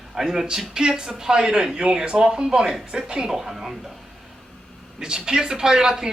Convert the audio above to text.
아니면 GPX 파일을 이용해서 한 번에 세팅도 가능합니다. 근데 GPX 파일 같은